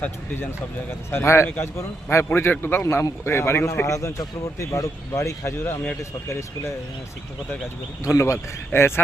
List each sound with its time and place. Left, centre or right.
1.1 s a man's voice: left
8.0 s a man's voice: left